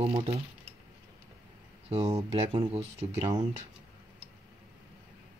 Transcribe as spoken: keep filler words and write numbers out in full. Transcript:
Motor. So black one goes to ground.